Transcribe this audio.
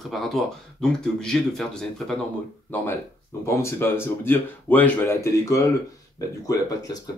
Préparatoire. Donc tu es obligé de faire 2 années de prépa normale. Donc par exemple, c'est pas vous dire, ouais, je vais aller à telle école, bah, du coup, elle a pas de classe.